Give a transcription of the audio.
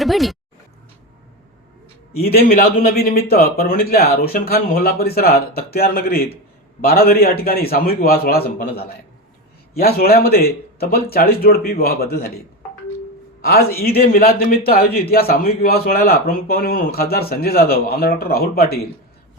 परभणी. ईद ए मिलादुन्नबी निमित्त परभणीतल्या रोशन खान मोहल्ला परिसरात तख्तियार नगरीत बारादरी या ठिकाणी सामूहिक विवाह सोहळा संपन्न झाला आहे. या सोहळ्यामध्ये तब्बल 40 जोडपी विवाहबद्ध झाली. आज ईद ए मिलाद निमित्त आयोजित या सामूहिक विवाह सोहळ्याला प्रमुख पाहुणे म्हणून खासदार संजय जाधव, आमदार डॉक्टर राहुल पाटील.